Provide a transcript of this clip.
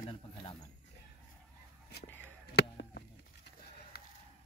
Ganda ng paghalaman.